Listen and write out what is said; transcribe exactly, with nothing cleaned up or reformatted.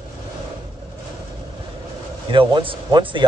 You know, once, once the